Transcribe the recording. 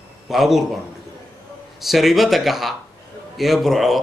Baabuur baanu dhignay sariibadda Gaha ee Burco.